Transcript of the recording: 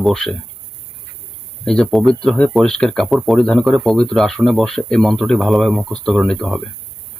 বসে, এই যে পবিত্র হয়ে পরিষ্কার কাপড় পরিধান করে পবিত্র আসনে বসে এই মন্ত্রটি ভালোভাবে মুখস্থ করে নিতে হবে।